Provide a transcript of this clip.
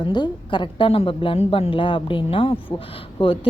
வந்து கரெக்டாக நம்ம பிளெண்ட் பண்ணல அப்படின்னா.